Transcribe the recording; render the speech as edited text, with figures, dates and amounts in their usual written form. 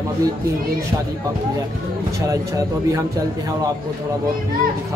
अभी 3 दिन शादी बाकी है इंशाल्लाह इंशाल्लाह। तो अभी हम चलते हैं और आपको थोड़ा बहुत व्यू दिखा।